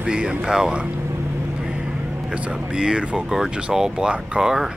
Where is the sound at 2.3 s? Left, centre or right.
Centre.